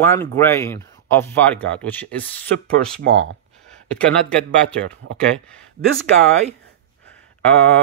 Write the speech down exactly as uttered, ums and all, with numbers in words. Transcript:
One grain of Varget, which is super small. It cannot get better, okay? This guy, uh,